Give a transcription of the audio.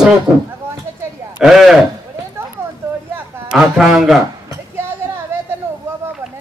Soku. Agonchecheria. Korende omonto oria akanga. Akanga. Ekiagera abete nobwoba obonene.